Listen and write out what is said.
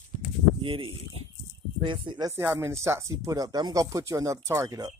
Yeah, let's see how many shots he put up. I'm gonna put you another target up.